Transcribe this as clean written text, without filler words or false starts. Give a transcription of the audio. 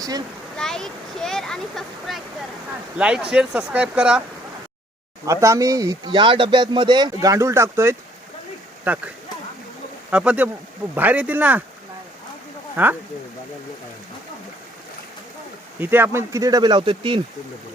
Like, share आणि subscribe करा. Like, share, subscribe करा. आता आम्ही या डब्यात मध्ये गांडूळ टाकतोय. टाक. आपण ते बाहेर येतील ना. हा, इथे आपण किती डबे लावतोय? तीन.